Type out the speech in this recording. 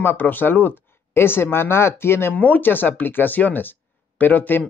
ProSalud. Ese maná tiene muchas aplicaciones, pero te